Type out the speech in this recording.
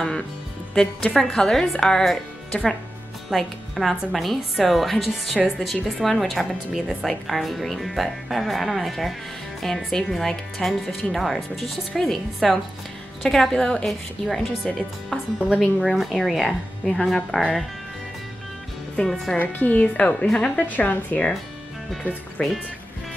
The different colors are different like amounts of money, so I just chose the cheapest one, which happened to be this like army green, but whatever, I don't really care. And it saved me like $10 to $15, which is just crazy. So check it out below if you are interested. It's awesome. The living room area. We hung up our things for our keys. Oh, we hung up the trones here, which was great.